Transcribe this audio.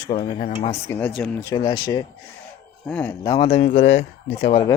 এখানে মাছ কেনার জন্য চলে আসে। হ্যাঁ, দামাদামি করে নিতে পারবেন।